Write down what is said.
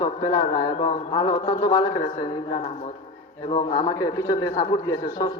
প্লেয়াররা এবং ভালো, অত্যন্ত ভালো খেলেছেন ইমরান আহমদ এবং আমাকে পিছন থেকে সাপোর্ট দিয়েছেন সব।